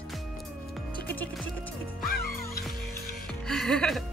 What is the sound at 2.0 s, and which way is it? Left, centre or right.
Music, left.